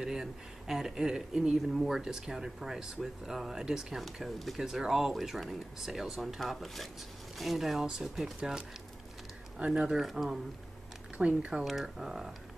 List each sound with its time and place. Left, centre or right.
0.0 s speech: centre
9.7 s speech: centre
11.1 s speech: centre
11.6 s speech: centre